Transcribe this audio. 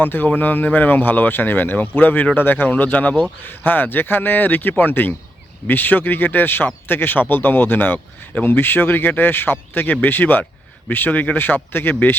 মন থেকে অভিনন্দন নেবেন এবং ভালোবাসা নেবেন এবং পুরো ভিডিওটা দেখার অনুরোধ জানাবো। হ্যাঁ, যেখানে রিকি পন্টিং বিশ্ব ক্রিকেটের সবথেকে সফলতম অধিনায়ক এবং বিশ্ব ক্রিকেটের সবথেকে বেশিবার, বিশ্ব ক্রিকেটের সবথেকে বেশি।